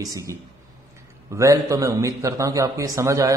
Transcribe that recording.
की। वेल, तो मैं उम्मीद करता हूं कि आपको ये समझ आया।